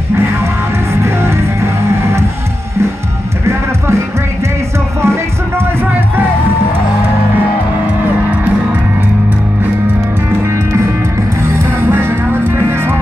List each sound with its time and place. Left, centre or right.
1.0 s music: right
5.0 s music: right
10.4 s music: right
11.9 s music: right